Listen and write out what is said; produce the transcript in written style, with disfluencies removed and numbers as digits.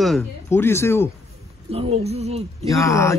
보리새우. 나는 옥수수. 야.